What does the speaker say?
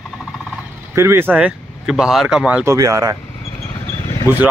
फिर भी ऐसा है कि बाहर का माल तो भी आ रहा है। गुजरात।